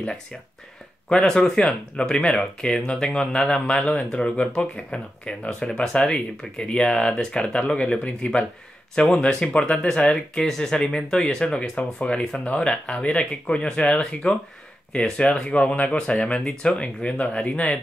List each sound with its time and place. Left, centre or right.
1.0 s speech: centre
15.5 s speech: left